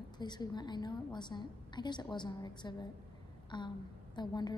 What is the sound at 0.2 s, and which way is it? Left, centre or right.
A woman's voice, centre.